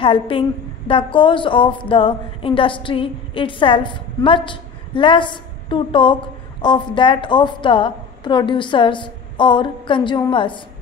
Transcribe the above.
Helping the cause of the industry itself, much less to talk of that of the producers or consumers.